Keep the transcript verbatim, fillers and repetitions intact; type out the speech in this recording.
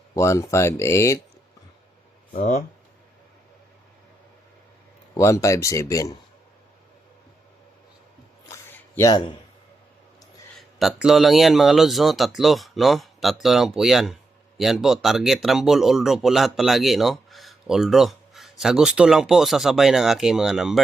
one five eight, no? one five seven. Yan. Tatlo lang yan mga lods, no? Tatlo, no? Tatlo lang po yan. Yan po, target rumble, all draw po lahat palagi, no? All draw. Sa gusto lang po, sasabay ng aking mga number.